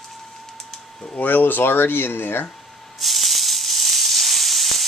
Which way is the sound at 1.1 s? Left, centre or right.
Left.